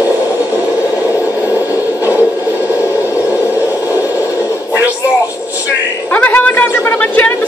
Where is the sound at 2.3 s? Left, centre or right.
Right.